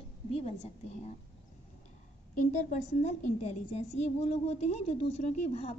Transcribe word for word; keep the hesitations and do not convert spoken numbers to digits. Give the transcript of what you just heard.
भी बन सकते हैं आप। इंटरपर्सनल इंटेलिजेंस, ये वो लोग होते हैं जो दूसरों की भावना।